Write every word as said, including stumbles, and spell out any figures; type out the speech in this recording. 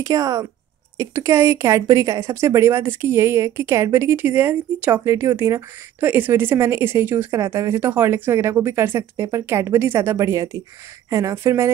क्या एक तो क्या ये कैडबरी का है, सबसे बड़ी बात इसकी यही है कि कैडबरी की चीज़ें यार इतनी चॉकलेटी होती है ना, तो इस वजह से मैंने इसे ही चूज़ करा था। वैसे तो हॉर्लिक्स वगैरह को भी कर सकते थे, पर कैडबरी ज़्यादा बढ़िया थी, है ना। फिर मैंने।